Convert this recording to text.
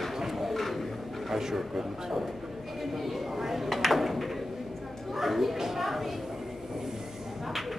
I sure couldn't.